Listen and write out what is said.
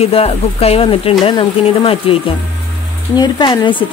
ഇത് കുക്കായി വന്നിട്ടുണ്ട്. നമുക്കിനി ഇത് മാറ്റി വയ്ക്കാം. ഇനി ഒരു പാൻ വെച്ചിട്ട്